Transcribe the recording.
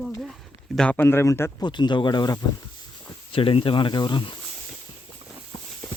10-15 मिनिटात पोचून जाऊ गडावर आपण चिड्यांच्या मार्गावरून.